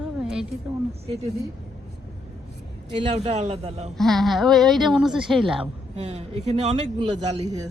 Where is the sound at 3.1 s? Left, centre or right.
Right.